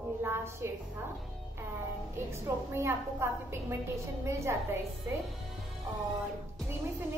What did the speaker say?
ये last shade था and एक स्ट्रोक में ही आपको काफ़ी पिगमेंटेशन मिल जाता है इससे और क्रीमी फिनिश।